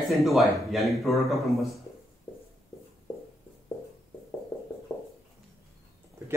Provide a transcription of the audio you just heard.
X into Y यानी कि product of numbers. तो क्या